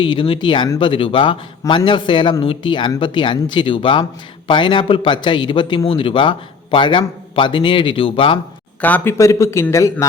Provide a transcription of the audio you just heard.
250 രൂപ, മഞ്ഞൾ സേലം 155 രൂപ, പൈനാപ്പിൾ പച്ച 23 രൂപ, പഴം 17 രൂപ, കാപ്പിപ്പരിപ്പ് കിൻഡൽ.